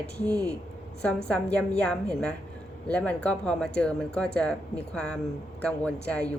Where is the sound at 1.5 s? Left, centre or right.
Centre.